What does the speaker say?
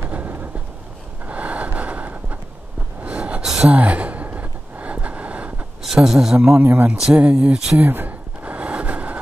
So, says there's a monument here, YouTube.